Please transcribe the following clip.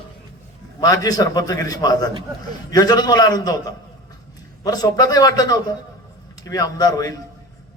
माजी सरपंच गिरीश महाजन, याच्यातच मला आनंद होता. बरं, स्वप्नातही वाटलं नव्हतं की मी आमदार होईल.